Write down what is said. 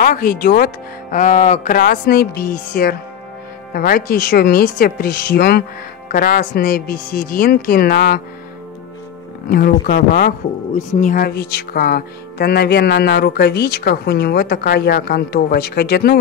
Идет красный бисер. Давайте еще вместе пришьем красные бисеринки на рукавах у снеговичка. Это, наверное, на рукавичках у него такая окантовочка идет. Ну,